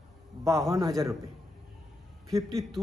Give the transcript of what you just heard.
52,000 रुपये, 52।